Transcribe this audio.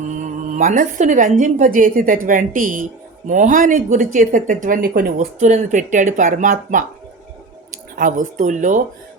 మనస్సుని రంజింపజేసేటటువంటి, మోహానికి గురి చేసేటటువంటి కొన్ని వస్తువులను పెట్టాడు పరమాత్మ. ఆ వస్తువుల్లో